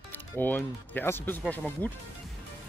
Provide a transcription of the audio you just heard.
Und der erste Biss war schon mal gut.